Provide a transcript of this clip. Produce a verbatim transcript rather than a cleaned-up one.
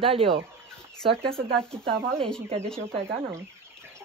Ali, ó. Só que essa daqui tá valente, não quer deixar eu pegar, não.